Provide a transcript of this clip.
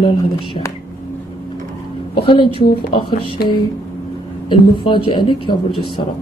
هذا الشهر. وخلينا نشوف آخر شيء المفاجأة لك يا برج السرطان.